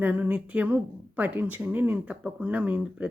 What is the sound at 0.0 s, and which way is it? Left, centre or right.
Speech, right.